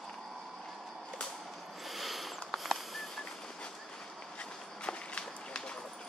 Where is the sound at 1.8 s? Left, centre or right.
Centre.